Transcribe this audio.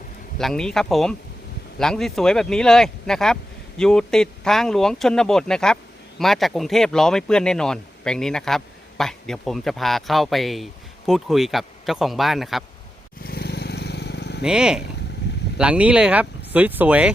หลังนี้ครับผม หลังสวยๆแบบนี้เลยนะครับ อยู่ติดทางหลวงชนบทนะครับ มาจากกรุงเทพล้อไม่เปื้อนแน่นอน แปลงนี้นะครับ ไปเดี๋ยวผมจะพาเข้าไปพูดคุยกับเจ้าของบ้านนะครับ นี่ หลังนี้เลยครับ สวย